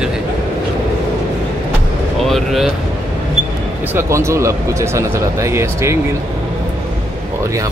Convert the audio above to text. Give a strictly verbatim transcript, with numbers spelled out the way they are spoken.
है। और इसका कंसोल अब कुछ ऐसा नज़र आता है। ये स्टीयरिंग व्हील और यहाँ।